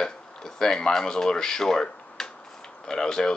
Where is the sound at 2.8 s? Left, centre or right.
Centre.